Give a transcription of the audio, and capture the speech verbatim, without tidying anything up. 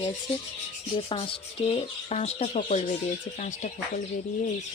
গেছে, দিয়ে পাঁচটে পাঁচটা ফকল বেরিয়েছে, পাঁচটা ফকল বেরিয়ে এই।